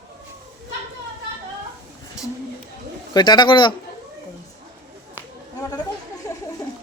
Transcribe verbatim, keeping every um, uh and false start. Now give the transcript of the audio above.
কই টাটা করে দাও।